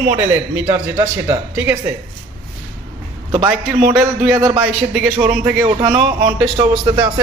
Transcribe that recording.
মডেলের মিটার যেটা সেটা, ঠিক আছে। তো বাইকটির মডেল 2022-এর দিকে শোরুম থেকে ওঠানো, অনটেস্ট অবস্থাতে আছে।